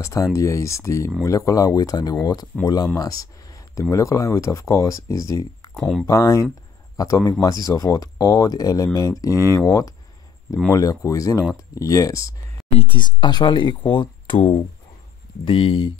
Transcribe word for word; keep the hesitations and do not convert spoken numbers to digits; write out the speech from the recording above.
Understand here is the molecular weight and the what? Molar mass. The molecular weight, of course, is the combined atomic masses of what? All the elements in what? The molecule, is it not? Yes. It is actually equal to the